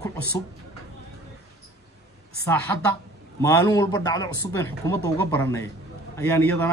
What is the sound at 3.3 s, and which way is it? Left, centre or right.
Speech, centre.